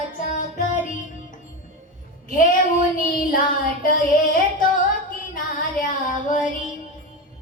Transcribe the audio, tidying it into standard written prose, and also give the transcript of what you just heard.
करी घेऊनी लाट येतो किनाऱ्यावरी.